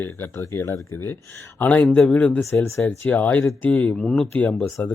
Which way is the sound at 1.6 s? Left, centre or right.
Left.